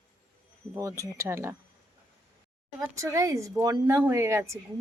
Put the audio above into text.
বোঝো ঠেলা। পাচ্ছ গাইস, বন্যা হয়ে গেছে।